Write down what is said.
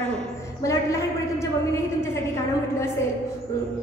मला वाटतं लहानपणी तुमच्या मम्मीनेही तुमच्यासाठी गाणं म्हटलं असेल.